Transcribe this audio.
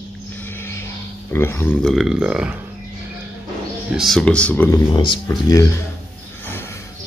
अल्हम्दुलिल्लाह, ये सुबह सुबह नमाज पढ़िए।